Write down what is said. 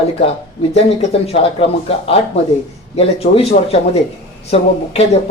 पालिका विद्यानिकेतन शाळा क्रमांक 8मध्ये गेल्या 24 वर्षामध्ये सर्व मुख्याध्यापक.